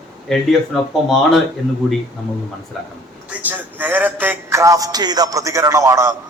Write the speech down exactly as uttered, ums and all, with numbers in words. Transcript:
L D എഫിനൊപ്പമാണ് എന്നുകൂടി നമ്മളൊന്ന് മനസ്സിലാക്കണം. പ്രത്യേകിച്ച് നേരത്തെ ക്രാഫ്റ്റ് ചെയ്ത പ്രതികരണമാണ്.